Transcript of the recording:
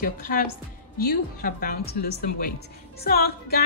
Your carbs, you are bound to lose some weight. So guys,